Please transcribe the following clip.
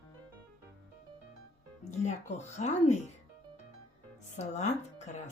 Для коханих салат.